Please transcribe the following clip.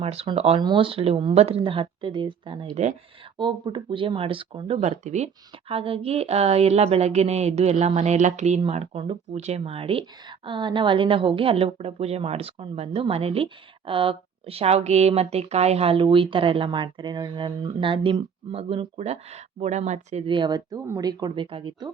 ಮಾಡಿಸ್ಕೊಂಡು ಆಲ್ಮೋಸ್ಟ್ ಅಲ್ಲಿ 9ರಿಂದ 10 ದೇವಸ್ಥಾನ ಇದೆ, ಹೋಗ್ಬಿಟ್ಟು ಪೂಜೆ ಮಾಡಿಸ್ಕೊಂಡು ಬರ್ತೀವಿ. ಹಾಗಾಗಿ ಎಲ್ಲ ಬೆಳಗ್ಗೆನೇ ಎದ್ದು ಎಲ್ಲ ಮನೆಯೆಲ್ಲ ಕ್ಲೀನ್ ಮಾಡಿಕೊಂಡು ಪೂಜೆ ಮಾಡಿ ನಾವು ಅಲ್ಲಿಂದ ಹೋಗಿ ಅಲ್ಲೂ ಕೂಡ ಪೂಜೆ ಮಾಡಿಸ್ಕೊಂಡು ಬಂದು ಮನೇಲಿ ಶಾವಿಗೆ ಮತ್ತು ಕಾಯಿ ಹಾಲು ಈ ಥರ ಎಲ್ಲ ಮಾಡ್ತಾರೆ. ನೋಡಿ, ನನ್ನ ನಾದಿನಿ ಮಗುನೂ ಕೂಡ ಬೋಡ ಮಾಡಿಸಿದ್ವಿ ಅವತ್ತು, ಮುಡಿ ಕೊಡಬೇಕಾಗಿತ್ತು.